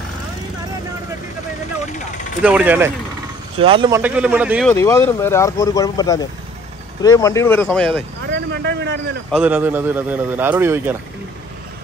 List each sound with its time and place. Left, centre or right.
2.4 s speech: centre
3.5 s speech: centre
4.7 s speech: centre
8.3 s speech: right
9.3 s speech: centre